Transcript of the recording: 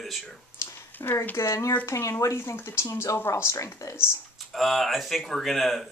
This year. Very good. In your opinion, what do you think the team's overall strength is? I think we're going to